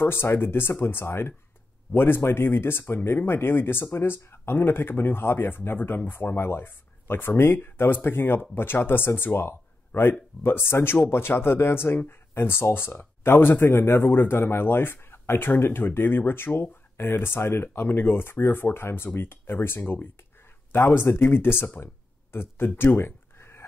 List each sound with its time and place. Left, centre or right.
0.0 s speech: left